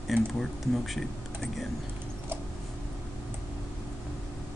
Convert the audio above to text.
Import the milkshape again.